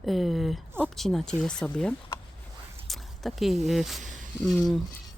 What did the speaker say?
Obcinacie je sobie. Takiej.